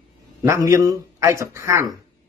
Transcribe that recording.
ណាមានឯកសណ្ឋាន។